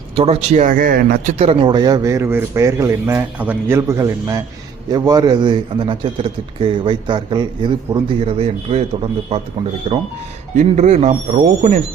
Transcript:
தொடர்ச்சியாக நட்சத்திரங்களுடைய வேறு வேறு பெயர்கள் என்ன, அதன் இயல்புகள் என்ன, எவ்வாறு அது அந்த நட்சத்திரத்திற்கு வைத்தார்கள், எது பொருந்துகிறது என்று தொடர்ந்து பார்த்து கொண்டிருக்கிறோம். இன்று நாம் ரோகிணி.